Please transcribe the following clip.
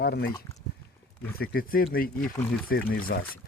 Гарний інсектицидний і фунгіцидний засіб.